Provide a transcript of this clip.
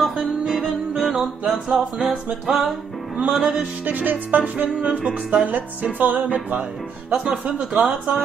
Noch in die Windeln und lernst laufen erst mit 3. Man erwischt dich stets beim Schwindeln, spuckst dein Lätzchen voll mit Brei. Lass mal 5 Grad sein.